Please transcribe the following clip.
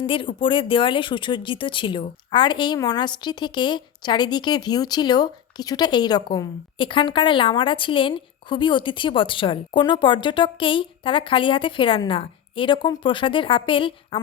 উপরের দেওয়ালে সুসজ্জিত ছিল। আর এই মনাস্ট্রি থেকে চারিদিকের ভিউ ছিল কিছুটা এই রকম। এখানকার লামারা ছিলেন খুবই অতিথি বৎসল। কোনো পর্যটককেই তারা খালি হাতে ফেরান না। এরকম প্রসাদের আপেল।